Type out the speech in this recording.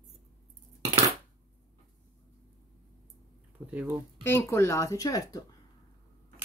Potevo. E incollate, certo.